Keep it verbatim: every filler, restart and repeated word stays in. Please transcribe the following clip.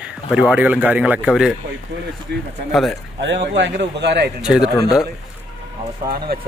പരിപാടികളും കാര്യങ്ങളൊക്കെ അവർ അതെ അത് നമുക്ക് ഭയങ്കര ഉപകാരമായിട്ടുണ്ട്. ചെയ്തിട്ടുണ്ട്. അവസാനം വെച്ച.